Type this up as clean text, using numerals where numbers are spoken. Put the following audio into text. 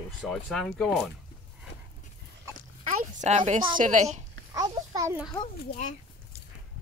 Side, Simon, go on. Sam being silly. I just found the hole, yeah.